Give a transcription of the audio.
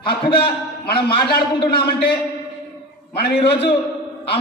హక్కుగా మనం మాట్లాడుకుంటున్నామంటే మనం ఈరోజు ఆ.